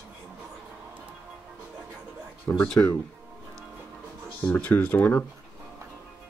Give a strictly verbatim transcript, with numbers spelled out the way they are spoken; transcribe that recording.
Number two. Number two is the winner.